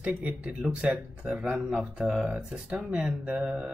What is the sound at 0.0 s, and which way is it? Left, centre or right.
Speech, centre.